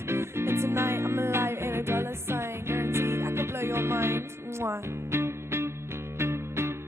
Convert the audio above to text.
And tonight I'm alive, ain't a dollar sign. Guaranteed I could blow your mind. Mwah.